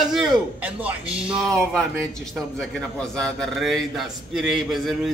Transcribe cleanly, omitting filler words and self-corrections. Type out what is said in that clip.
Brasil! É nóis! Novamente estamos aqui na Pousada Rei das Piraíbas em Luiz.